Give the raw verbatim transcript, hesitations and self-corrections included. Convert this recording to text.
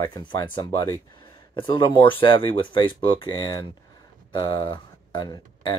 I can find somebody that's a little more savvy with Facebook and uh, and, and.